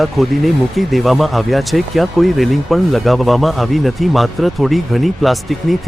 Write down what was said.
ખોદીને મૂકી દેવામાં આવ્યા છે. ક્યાં કોઈ રેલિંગ પણ લગાવવામાં આવી નથી, માત્ર થોડી ઘણી પ્લાસ્ટિકની.